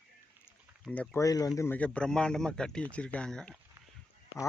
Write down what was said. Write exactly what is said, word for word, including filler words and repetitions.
இந்த கோயில் வந்து மிக பிரம்மாண்டமாக கட்டி வச்சுருக்காங்க.